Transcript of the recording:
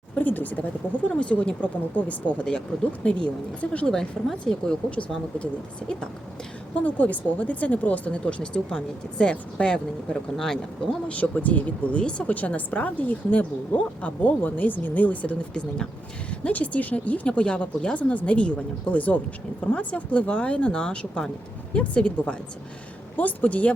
Привіт, друзі! Давайте поговоримо сьогодні про помилкові спогади як продукт навіювання. Це важлива інформація, якою хочу з вами поділитися. І так, помилкові спогади – це не просто неточності у пам'яті, це впевнені переконання в тому, що події відбулися, хоча насправді їх не було або вони змінилися до невпізнання. Найчастіше їхня поява пов'язана з навіюванням, коли зовнішня інформація впливає на нашу пам'ять. Як це відбувається? Постподієва